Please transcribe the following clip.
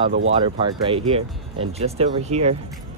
The water park right here. And just over here